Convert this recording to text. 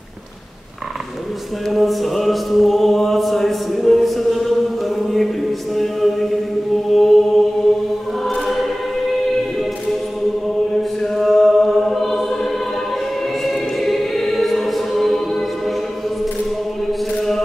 Благословенно Царство Отца и Сына и Святаго Духа, ныне и присно и во веки веков. Миром Господу помолимся. О свышнем мире и спасении душ наших Господу помолимся.